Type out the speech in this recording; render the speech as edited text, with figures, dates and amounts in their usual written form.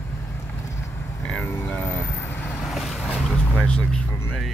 And this place looks familiar.